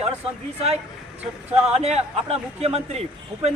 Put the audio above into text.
હર્ષ સંઘવી સાહેબ અને આપણા મુખ્યમંત્રી ભૂપેન્દ્ર.